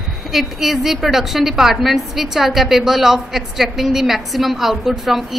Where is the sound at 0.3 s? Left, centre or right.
Centre.